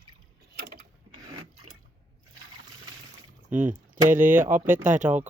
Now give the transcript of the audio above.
Ces li ob peb tais rau.